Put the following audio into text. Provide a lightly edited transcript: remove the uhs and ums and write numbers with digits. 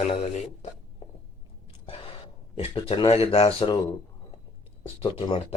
ಅಂತ ಎಷ್ಟು ಚೆನ್ನಾಗಿ ದಾಸರು ಸ್ತೋತ್ರ ಮಾಡ್ತಾರೆ.